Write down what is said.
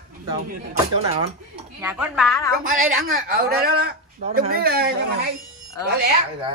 Đâu? Ở chỗ nào anh? Nhà của anh ba đâu? Không phải đây đặng ừ đây đó đó. Chung đi nhưng mà hay. Lẹ lẹ.